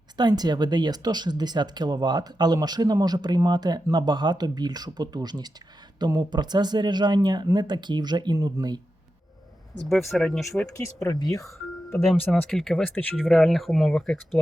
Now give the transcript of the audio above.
Станція видає 160 кВт, але машина може приймати набагато більшу потужність, тому процес заряджання не такий вже і нудний. Збив середню швидкість, пробіг. Подивимося, наскільки вистачить в реальних умовах експлуатації.